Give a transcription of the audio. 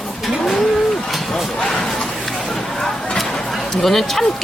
이거는 참깨.